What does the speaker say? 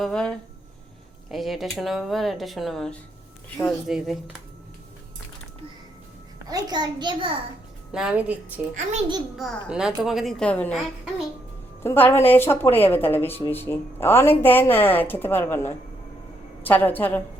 বাবা, এই যে এটা শোনা বাবার, এটা শোনা আমার। সস দিয়ে দে। আমি সস দেব। না, আমি দিচ্ছি। আমি দিব। না, তোমাকে দিতে হবে না। আমি। তুমি পারবে না, সব পড়ে যাবে তাহলে বেশি বেশি। অনেক দেয় না, খেতে পারবে না। ছাড়ো ছাড়ো।